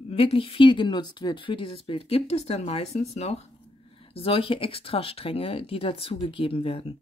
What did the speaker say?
Wirklich viel genutzt wird für dieses Bild, gibt es dann meistens noch solche Extrastränge, die dazugegeben werden.